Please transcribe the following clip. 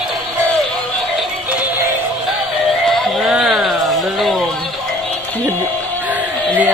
Nah, belum. Dia.